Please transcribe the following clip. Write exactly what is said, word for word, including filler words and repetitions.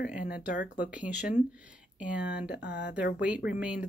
In a dark location, and uh, their weight remained.